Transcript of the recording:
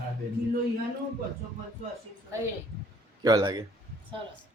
Kilo ઈહાનું 500 500 80. કેવા લાગે? સરસ.